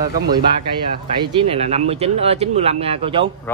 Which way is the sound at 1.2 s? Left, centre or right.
Centre.